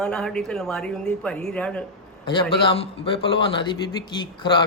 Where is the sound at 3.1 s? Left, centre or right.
Centre.